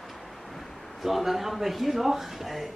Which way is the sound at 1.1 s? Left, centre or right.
Centre.